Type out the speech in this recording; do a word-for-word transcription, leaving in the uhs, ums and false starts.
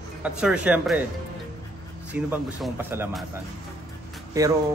At sir, syempre, sino bang gusto mong pasalamatan? Pero